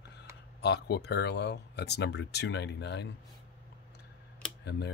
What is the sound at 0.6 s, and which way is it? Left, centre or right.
Speech, left.